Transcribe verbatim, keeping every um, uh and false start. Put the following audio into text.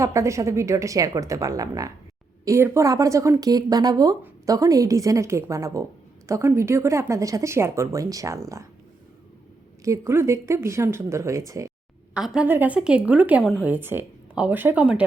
আপনাদের সাথে ভিডিওটা শেয়ার করতে পারলাম না। এরপর আবার যখন কেক বানাবো তখন এই ডিজাইনের কেক বানাবো, তখন ভিডিও করে আপনাদের সাথে শেয়ার করবো ইনশাআল্লাহ। কেকগুলো দেখতে ভীষণ সুন্দর হয়েছে। আপনাদের কাছে কেকগুলো কেমন হয়েছে অবশ্যই কমেন্টে।